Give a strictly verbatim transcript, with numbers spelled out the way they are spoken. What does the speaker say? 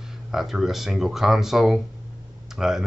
uh, through a single console. Uh, and